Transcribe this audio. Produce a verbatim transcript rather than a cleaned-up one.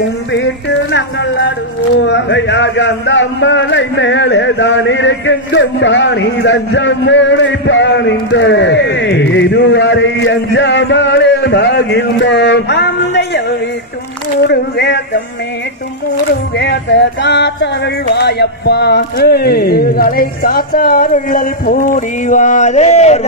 கும்பிட்டு நாங்கள் ஆடுவோம். அந்த மலை மேலே தான் இருக்கும் பாணி தஞ்சம் மூடி பாணிந்தோ இதுவரை அஞ்சாமலே மகிழ்ந்தோம். அந்த வீட்டும் முருகேதம் மீட்டும் முருகேத காத்தருள் வாயப்பா இதுகளை காத்தருள்ளல் பூரிவாதே.